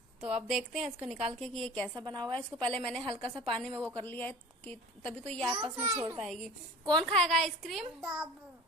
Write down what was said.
तो अब देखते हैं इसको निकाल के कि ये कैसा बना हुआ है। इसको पहले मैंने हल्का सा पानी में वो कर लिया है कि तभी तो ये आपस में छोड़ पाएगी। कौन खाएगा आइसक्रीम?